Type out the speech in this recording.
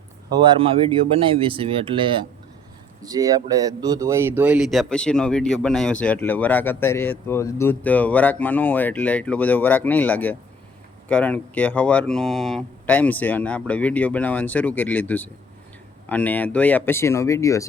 સવારમાં વિડીયો બનાવી છે એટલે જે આપણે દૂધ હોય એ દોઈ લીધા પછીનો વિડીયો બનાવ્યો છે, એટલે વરાક અત્યારે તો દૂધ વરાકમાં ન હોય એટલે એટલો બધો વરાક નહીં લાગે, કારણ કે સવારનો ટાઈમ છે અને આપણે વિડીયો બનાવવાનું શરૂ કરી લીધું છે અને દોયા પછીનો વિડીયો છે.